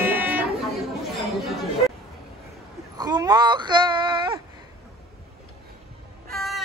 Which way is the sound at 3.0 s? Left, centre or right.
Centre.